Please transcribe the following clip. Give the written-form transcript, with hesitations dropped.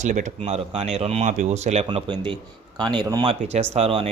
పెట్టుకున్నారు. కానీ రుణమాఫీ ఊసే లేకుండా పోయింది. కానీ రుణమాఫీ చేస్తారు అని.